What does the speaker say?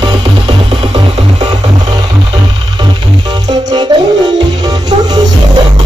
Caca Dewi Official.